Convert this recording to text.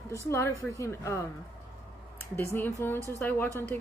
There's a lot of freaking Disney influencers that I watch on TikTok.